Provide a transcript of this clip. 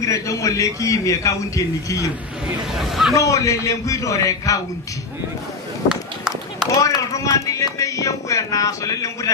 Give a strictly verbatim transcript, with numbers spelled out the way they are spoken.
Kitejo ng'ole kiimie kaunti enikiyieu. Naa Ole Lenku itore kaunti. Ore oltung'ani lemeyieu enaas Ole Lenku.